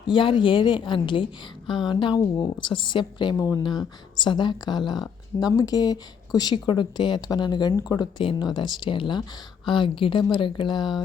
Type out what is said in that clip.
ಯಾರು ಏನೇ ಅನ್ನಲಿ, ನಾವು ಸಸ್ಯ ಪ್ರೇಮವನ್ನು ಸದಾಕಾಲ ನಮಗೆ ಖುಷಿ ಕೊಡುತ್ತೆ ಅಥವಾ ನನಗೆ ಹಣ್ಣು ಕೊಡುತ್ತೆ ಅನ್ನೋದಷ್ಟೇ ಅಲ್ಲ, ಆ ಗಿಡ ಮರಗಳ.